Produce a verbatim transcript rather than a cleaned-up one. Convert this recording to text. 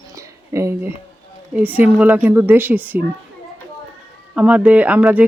এই যে এই সিমগুলা কিন্তু দেশি সিম। আমাদের আমরা যে।